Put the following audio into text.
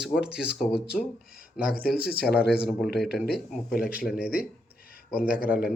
కూడా తీసుకోవచ్చు. నాకు తెలిసి చాలా రీజనబుల్ రేట్ అండి 30 లక్షలు అనేది 100 ఎకరాలు.